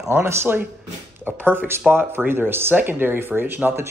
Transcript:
Honestly, a perfect spot for either a secondary fridge, not that